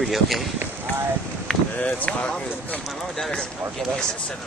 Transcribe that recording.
Okay. It's My mom and dad are gonna come get me at 7.